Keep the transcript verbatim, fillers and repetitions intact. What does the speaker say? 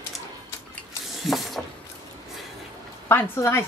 爸，你吃的还行。